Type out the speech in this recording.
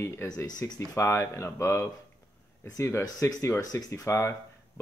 Is a 65 and above. It's either a 60 or a 65.